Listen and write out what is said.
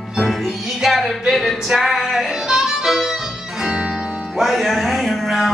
You got a bit of time while you hang around.